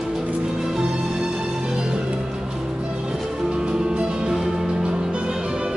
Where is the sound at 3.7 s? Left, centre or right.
Right.